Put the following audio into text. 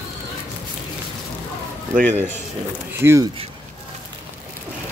Look at this, huge.